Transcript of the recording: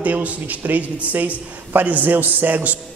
Mateus 23, 26, fariseus cegos.